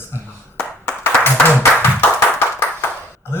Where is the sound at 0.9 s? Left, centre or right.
Left.